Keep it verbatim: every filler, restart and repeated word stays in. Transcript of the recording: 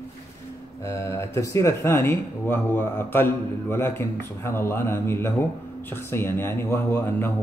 التفسير الثاني وهو أقل، ولكن سبحان الله أنا أميل له شخصيا يعني، وهو أنه.